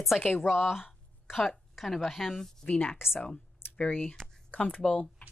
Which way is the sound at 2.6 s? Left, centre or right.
Left.